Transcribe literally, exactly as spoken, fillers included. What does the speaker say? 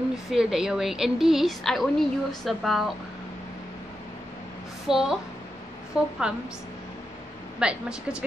Feel that you're wearing. And this I only use about four four pumps, but macam kecil.